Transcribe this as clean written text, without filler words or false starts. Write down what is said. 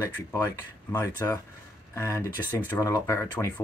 Electric bike motor, and it just seems to run a lot better at 24.